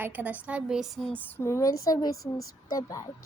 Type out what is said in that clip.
Arkadaşlar, birisinin ismi Melisa, birisinin ismi de Berk.